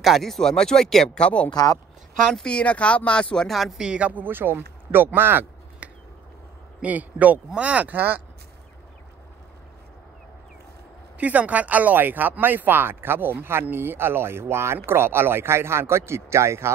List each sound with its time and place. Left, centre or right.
0.0 s speech: centre
1.5 s speech: left
2.4 s speech: centre
3.5 s speech: centre
3.8 s speech: centre; by 5.5 s right
5.8 s finger snapping: right
6.8 s speech: right
11.1 s speech: right